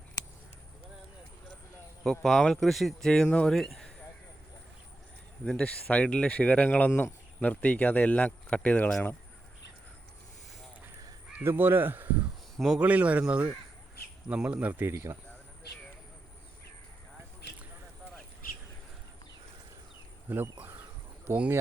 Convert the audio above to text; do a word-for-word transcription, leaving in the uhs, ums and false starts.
ഇപ്പോൾ പാവൽ കൃഷി ചെയ്യുന്നവർ ഇതിന്റെ സൈഡിലെ ശിഖരങ്ങളൊന്നും നിർത്തിക്കാതെ എല്ലാം കട്ട് ചെയ്ത് കളയണം. ഇതുപോലെ മുകളിൽ വരുന്നത് നമ്മൾ നിർത്തിയിരിക്കണം. ഇതിൽ പൊങ്ങി.